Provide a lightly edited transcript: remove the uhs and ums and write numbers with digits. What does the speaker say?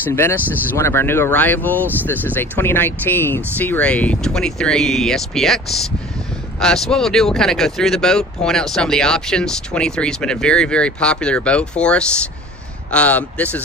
In Venice, this is one of our new arrivals. This is a 2019 Sea Ray 23 SPX. So what we'll do, we'll kind of go through the boat, point out some of the options. 23 has been a very, very popular boat for us. This is